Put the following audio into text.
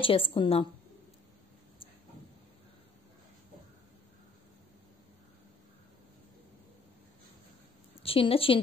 చేసుకుందాం. చిన్న.